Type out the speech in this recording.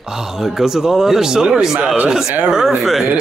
Oh, it goes with all the other silver stuff. Matches That's everything, perfect. Dude.